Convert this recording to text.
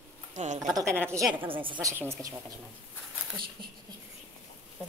А потом камера отъезжает, а там за Саша еще несколько человек отжимают.